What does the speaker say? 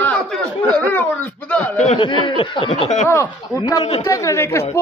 Portato in ospedale, lui lavora in ospedale. Oh, un capoteco che.